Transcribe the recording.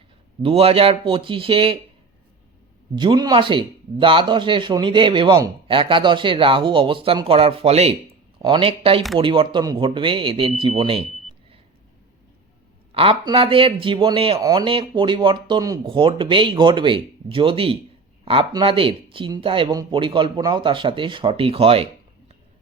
2025-এ June মাসে দ্বাদশে শনিদেব এবং একাদশে রাহু অবস্থান করার ফলে অনেকটাই পরিবর্তন ঘটবে এদের জীবনে। আপনাদের জীবনে অনেক পরিবর্তন ঘটবেই ঘটবে, যদি আপনাদের চিন্তা এবং পরিকল্পনাও তার সাথে সঠিক হয়।